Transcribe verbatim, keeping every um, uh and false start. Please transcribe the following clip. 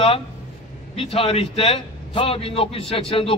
Bir tarihte ta bin dokuz yüz seksen dokuz.